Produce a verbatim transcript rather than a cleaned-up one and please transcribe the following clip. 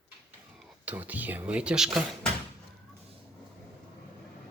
Тут є витяжка.